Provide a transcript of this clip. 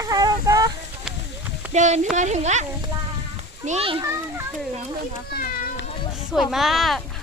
เราก็ เดินมาถึงละ นี่ สวยมาก